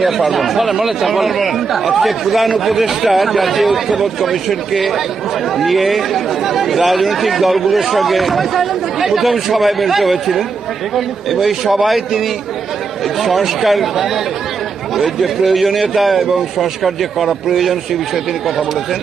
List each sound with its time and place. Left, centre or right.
0.0 s speech: centre
0.3 s speech: centre
13.2 s speech: centre